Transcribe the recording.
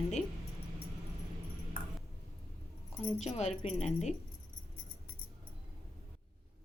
అండి. కొంచెం వరిపిండి అండి.